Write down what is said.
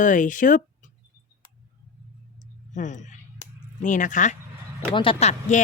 ยชึบ นี่นะคะเดี๋ยวป้อมจะตัดแยก